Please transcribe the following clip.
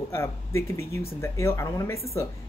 They can be used in the I don't want to mess this up.